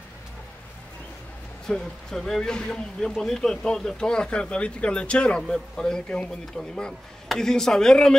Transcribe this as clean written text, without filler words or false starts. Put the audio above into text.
Se ve bien, bien, bien bonito de todas las características lecheras. Me parece que es un bonito animal. Y sin saber realmente.